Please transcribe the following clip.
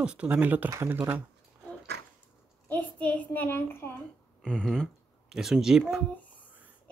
Tú dame el otro, dame el dorado. Este es naranja. Es un Jeep. Pues,